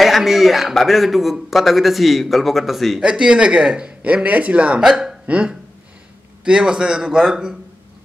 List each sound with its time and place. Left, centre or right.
0.0 s a man's voice: centre
3.0 s speech: centre
4.8 s speech: centre
5.2 s a man's voice: right